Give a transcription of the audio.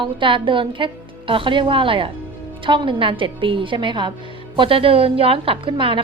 จะเดินแค่เขาเรียกว่าอะไรอะช่องหนึ่งนาน 7 ปีใช่ไหมครับกว่าจะเดินย้อนกลับขึ้นมานะ